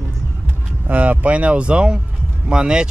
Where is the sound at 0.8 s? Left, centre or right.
Right.